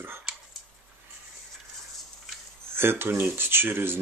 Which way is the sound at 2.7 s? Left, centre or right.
Right.